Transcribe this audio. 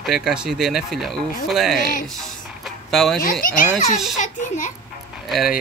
PKXD, né, filha? O Flash. Tá antes. Né? Era.